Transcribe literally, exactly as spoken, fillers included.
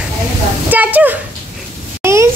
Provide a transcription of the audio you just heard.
चाचू।